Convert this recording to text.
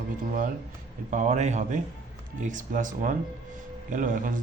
হবে তোমার এর পাওয়ারাই হবে x plus one গেল। এখন।